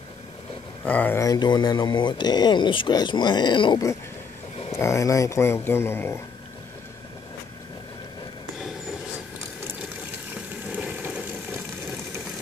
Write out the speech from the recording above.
Alright, I ain't doing that no more. Damn, they scratched my hand open. Alright, I ain't playing with them no more.